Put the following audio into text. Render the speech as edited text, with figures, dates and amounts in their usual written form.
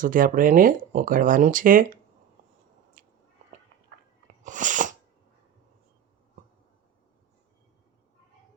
સુધી આપણે એને ઉકાળવાનું છે.